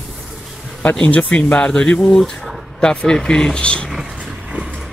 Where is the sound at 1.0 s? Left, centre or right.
Left.